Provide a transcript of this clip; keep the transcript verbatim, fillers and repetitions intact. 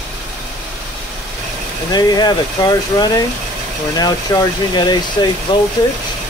And there you have it, car's running. We're now charging at a safe voltage.